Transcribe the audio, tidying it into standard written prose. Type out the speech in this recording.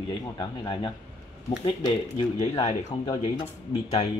Giấy màu trắng này lại nha. Mục đích để giữ giấy lại để không cho giấy nó bị chảy.